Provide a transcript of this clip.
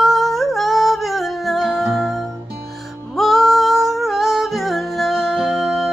Of your love, more of your love.